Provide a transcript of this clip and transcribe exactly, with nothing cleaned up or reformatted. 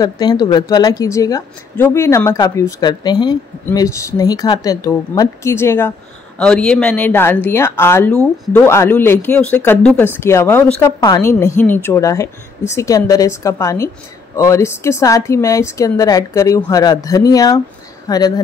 करते हैं तो व्रत वाला कीजिएगा। जो भी नमक आप यूज़ करते हैं, मिर्च नहीं खाते हैं तो मत कीजिएगा। और ये मैंने डाल दिया आलू, दो आलू लेके उसे कद्दूकस किया हुआ और उसका पानी नहीं निचोड़ा है, इसी के अंदर है इसका पानी। और इसके साथ ही मैं इसके अंदर ऐड कर रही हूँ हरा धनिया। हरा धनिया।